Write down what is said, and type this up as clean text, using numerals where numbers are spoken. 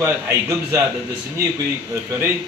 Ҳаигымзаат адасаниақәеи шәареи.